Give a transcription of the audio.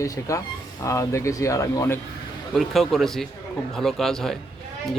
শেখা দেখেছি। আর আমি অনেক পরীক্ষাও করেছি, খুব ভালো কাজ হয়।